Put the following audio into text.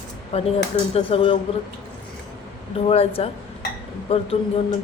पाणी घातल्यानंतर सगळं परत ढवळायचा, परतून घेऊन.